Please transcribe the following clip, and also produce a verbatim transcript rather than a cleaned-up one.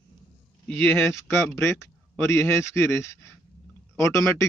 ये है इसका ब्रेक और ये है इसकी रेस। ऑटोमेटिक।